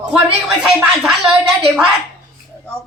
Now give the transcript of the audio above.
คนนี้ก็ไม่ใช่บ้านฉันเลยนะเดี๋ยวพัด